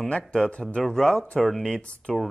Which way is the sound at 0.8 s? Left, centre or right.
Centre.